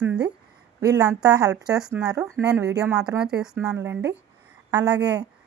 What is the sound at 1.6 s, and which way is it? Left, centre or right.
Speech, centre.